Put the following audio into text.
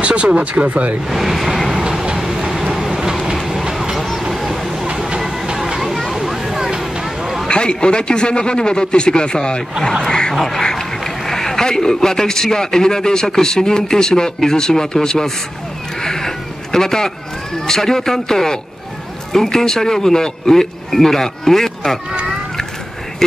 少々お待ちください。はい、小田急線の方に戻ってきてください。はい、私が海老名電車区主任運転士の水島と申します。また、車両担当、運転車両部の上村。